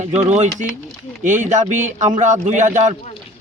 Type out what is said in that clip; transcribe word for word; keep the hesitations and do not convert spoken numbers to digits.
জড়ো হয়েছি। এই দাবি আমরা দুই হাজার।